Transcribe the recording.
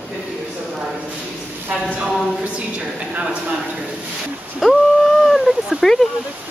50 or so varieties of cheese has its own procedure and how it's monitored. Ooh, look, it's so pretty.